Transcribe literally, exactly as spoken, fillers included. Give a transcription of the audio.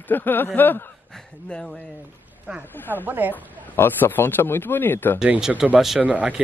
Não, não é... Ah, como fala? Boneco. Nossa, a fonte é muito bonita. Gente, eu tô baixando aquele